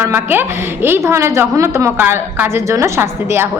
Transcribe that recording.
মার্মাকে এই ধরনের জঘন্যতম কাজের জন্য শাস্তি দেওয়া।